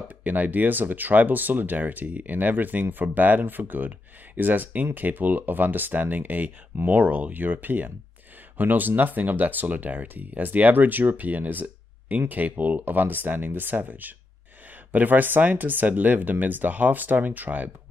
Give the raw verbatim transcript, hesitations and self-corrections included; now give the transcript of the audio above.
In ideas of a tribal solidarity in everything for bad and for good, is as incapable of understanding a moral European, who knows nothing of that solidarity, as the average European is incapable of understanding the savage. But if our scientists had lived amidst a half-starving tribe,